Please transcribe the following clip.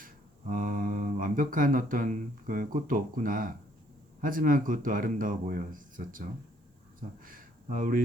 완벽한 어떤 그 꽃도 없구나. 하지만 그것도 아름다워 보였었죠. 그래서 우리.